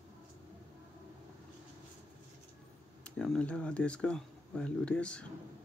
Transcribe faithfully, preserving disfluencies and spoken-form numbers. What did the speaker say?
ये हमने लगा दिया इसका ऑयल रेस।